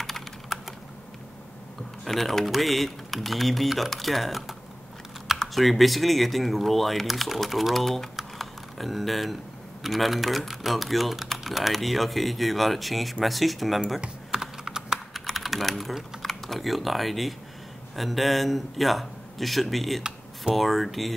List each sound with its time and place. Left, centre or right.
2.0 s speech: centre
8.2 s typing: centre
9.8 s speech: centre
14.0 s computer keyboard: centre
15.3 s speech: centre